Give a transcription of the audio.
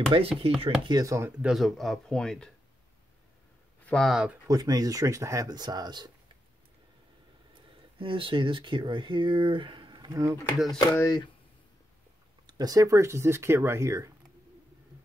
Basic heat shrink kits does a 0.5, which means it shrinks to half its size. Let's see this kit right here. Nope, it doesn't say. Now, say for instance, this kit right here.